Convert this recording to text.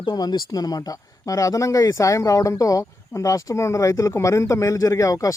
అందిస్తుందన్నమాట. మరి అదనంగా ఈ సాయం రావడంతో మన రాష్ట్రంలో ఉన్న రైతులకు మరింత మేలు జరిగే అవకాశం.